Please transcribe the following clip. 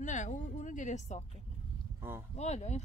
نه، اونو دیره ساقه. والا این.